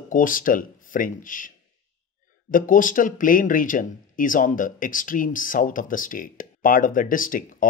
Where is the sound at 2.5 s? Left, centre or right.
Left.